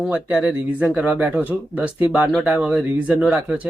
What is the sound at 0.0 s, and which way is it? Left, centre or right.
Speech, centre.